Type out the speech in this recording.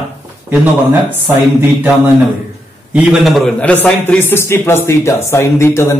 എന്ന് പറഞ്ഞാൽ sine theta എന്ന് തന്നെ വരും. ഈവൻ നമ്പർ വരുന്നത് അല്ലെ? Sine 360 plus theta, sine theta തന്നെ.